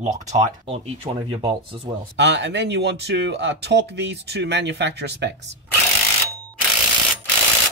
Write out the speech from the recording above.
Loctite on each one of your bolts as well. And then you want to torque these to manufacturer specs.